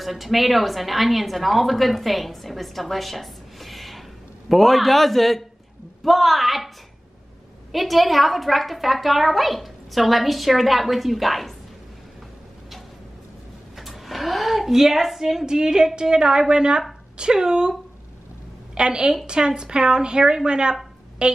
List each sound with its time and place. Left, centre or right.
0.0 s a woman's voice: centre
7.7 s a woman's voice: centre
13.7 s a woman's voice: centre
18.8 s a woman's voice: right